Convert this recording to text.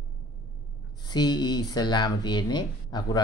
CE ඉස්සල්ලාම තියෙන්නේ අකුරක්.